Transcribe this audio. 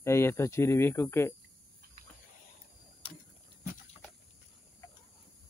Ey, estos chiribiscos que...